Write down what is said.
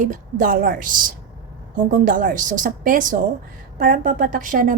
Hong Kong dollars. So sa peso, parang papatak siya na.